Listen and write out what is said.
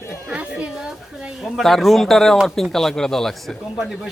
তার রুমটারে আমার pink colour করে দেওয়া লাগছে।